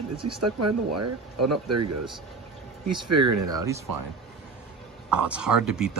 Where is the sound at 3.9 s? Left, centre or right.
Right.